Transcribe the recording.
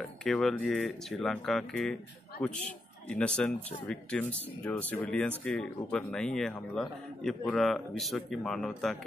केवल ये श्रीलंका के कुछ इनोसेंट विक्टिम्स जो सिविलियंस के ऊपर नहीं है हमला, ये पूरा विश्व की मानवता।